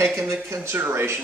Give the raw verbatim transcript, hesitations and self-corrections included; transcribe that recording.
Take into consideration.